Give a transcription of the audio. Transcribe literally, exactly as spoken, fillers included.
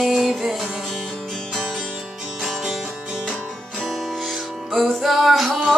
Both our hearts.